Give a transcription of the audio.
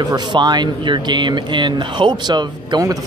Refine your game in hopes of going with the